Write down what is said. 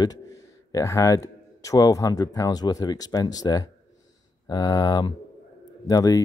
It had £1,200 worth of expense there. Now the